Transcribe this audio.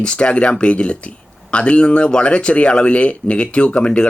Instagram പേജിലെത്തി. അതിൽ നിന്ന് വളരെ ചെറിയ അളവിലെ നെഗറ്റീവ് കമൻറ്റുകൾ.